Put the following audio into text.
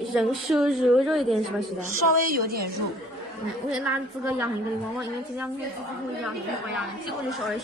人手肉肉一点是吧？是的。稍微有点肉。我也拿这个养一个，往往因为这两天自己会养，不养，结果就稍微。